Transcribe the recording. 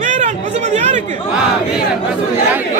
வீரன் பசுபதியாருக்கு.